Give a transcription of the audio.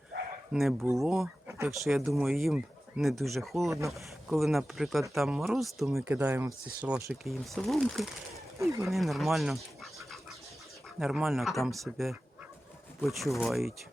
не було. Так що я думаю, їм не дуже холодно. Коли, наприклад, там мороз, то ми кидаємо в ці шалашики їм соломки, і вони нормально, нормально там себе почувають.